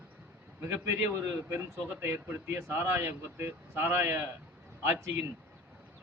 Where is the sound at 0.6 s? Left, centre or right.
Right.